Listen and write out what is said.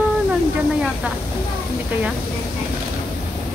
Nandyan na yata. Hindi kaya?